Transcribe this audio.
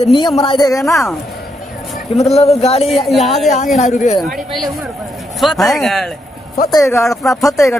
नियम बनाए दे गए ना कि मतलब गाड़ी यहाँ से आगे ना रुके। फतेहगढ़ फतेहगढ़ अपना फतेहगढ़।